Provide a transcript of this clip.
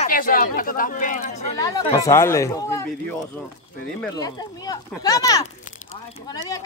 No sale. Envidioso. Pedímelo. Este es mío. ¡Cama!